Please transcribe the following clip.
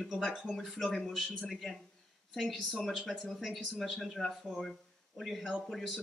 Go back home with full of emotions. And again, thank you so much, Matteo. Thank you so much, Andrea, for all your help, all your support.